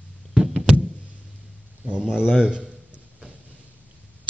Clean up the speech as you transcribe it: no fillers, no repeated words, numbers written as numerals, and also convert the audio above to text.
All my life.